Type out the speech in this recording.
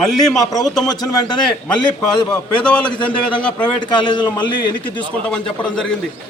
మళ్ళీ మా ప్రభుత్వం వచ్చిన వెంటనే మళ్ళీ పేదవాళ్ళకి చెందే విధంగా ప్రైవేట్ కాలేజీలు మళ్ళీ వెనక్కి తీసుకుంటామని చెప్పడం జరిగింది.